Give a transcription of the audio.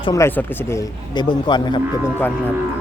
ชมไลฟ์สดก็สิได้เบิ่งก่อนนะครับได้เบิ่งก่อนนะครับ